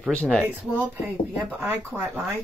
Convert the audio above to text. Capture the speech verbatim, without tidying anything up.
Isn't it? It's wallpaper, yeah, but I quite like.